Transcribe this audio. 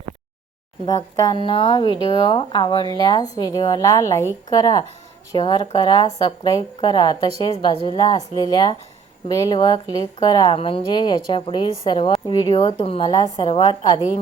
भक्तांनो, video आवडल्यास व्हिडिओला like करा, शेअर करा, सबस्क्राईब करा. तसेच बाजूला असलेल्या बेलवर क्लिक करा, म्हणजे याच्यापुढील सर्व व्हिडिओ तुम्हाला सर्वात आधी.